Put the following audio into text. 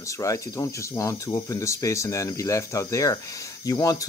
Right? You don't just want to open the space and then be left out there. You want to